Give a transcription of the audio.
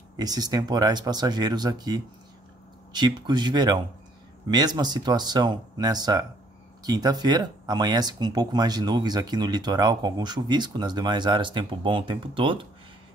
Esses temporais passageiros aqui, típicos de verão. Mesma situação nessa quinta-feira, amanhece com um pouco mais de nuvens aqui no litoral, com algum chuvisco, nas demais áreas tempo bom o tempo todo.